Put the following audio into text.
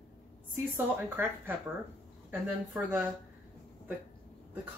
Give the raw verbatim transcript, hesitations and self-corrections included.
Sea salt and cracked pepper. And then for the, the, the